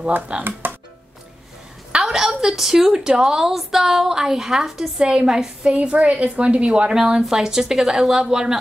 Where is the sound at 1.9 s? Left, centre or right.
Centre.